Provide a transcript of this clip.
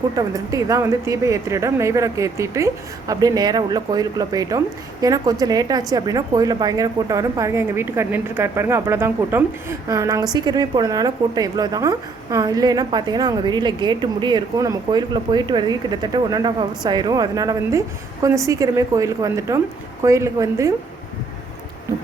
கூட்டம் வந்துட்டு இதான் வந்து தீபம் ஏற்றுற இடம். நெய்விளக்கு ஏற்றிட்டு அப்படியே நேராக உள்ள கோயிலுக்குள்ளே போயிட்டோம். ஏன்னா கொஞ்சம் லேட்டாச்சு அப்படின்னா கோயிலில் பயங்கர கூட்டம் வரும். பாருங்கள், எங்கள் வீட்டுக்காரர் நின்றுருக்காரு பாருங்கள், அவ்வளோதான் கூட்டம். நாங்கள் சீக்கிரமே போனதுனால கூட்டம் எவ்வளோ தான். இல்லைன்னா பார்த்தீங்கன்னா அங்கே வெளியில் கேட்டு முடிய இருக்கும். நம்ம கோயிலுக்குள்ளே போயிட்டு வரதுக்கு கிட்டத்தட்ட 1.5 ஹவர்ஸ் ஆயிரும். அதனால் வந்து கொஞ்சம் சீக்கிரமே கோயிலுக்கு வந்துட்டோம். கோயிலுக்கு வந்து.